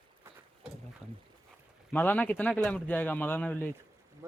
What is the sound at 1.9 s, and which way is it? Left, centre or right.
Speech, centre.